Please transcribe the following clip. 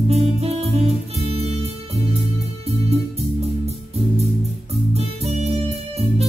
(no speech)